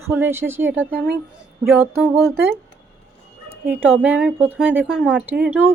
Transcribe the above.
ফুলে এসেছি। এটাতে আমি যত্ন বলতে এই টবে আমি প্রথমে দেখুন মাটিরও।